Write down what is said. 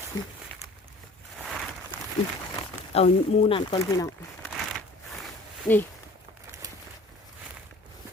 เอาหมู่นั่นก่อนพี่น้อง นี่